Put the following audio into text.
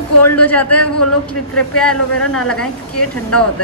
Cold हो जाता है वो लोग कृपया एलोवेरा ना लगाएं क्योंकि ये ठंडा होता है।